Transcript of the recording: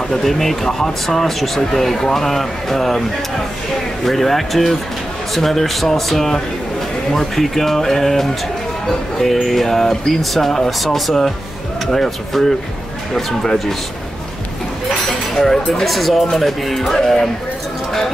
That they make a hot sauce, just like the iguana radioactive, some other salsa, more pico, and a bean salsa. I got some fruit, got some veggies. All right, then this is all I'm gonna be.